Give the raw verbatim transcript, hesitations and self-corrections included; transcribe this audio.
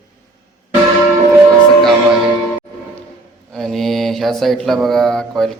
असं काम आहे. आणि ह्या साईडला बघा, कॉईल.